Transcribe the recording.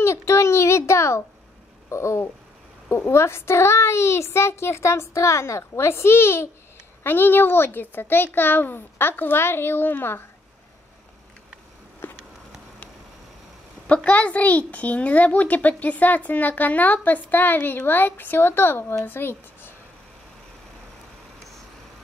Никто не видал. В Австралии и всяких там странах. В России они не водятся, только в аквариумах. Пока, зрители, не забудьте подписаться на канал, поставить лайк. Всего доброго, зрители.